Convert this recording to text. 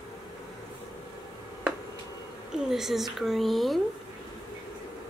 This is green.